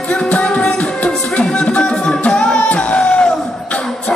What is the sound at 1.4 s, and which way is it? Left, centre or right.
Music, centre.